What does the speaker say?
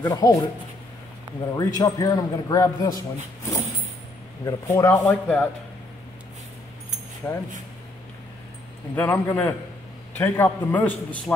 I'm going to hold it. I'm going to reach up here and I'm going to grab this one. I'm going to pull it out like that. Okay. And then I'm going to take up the most of the slack.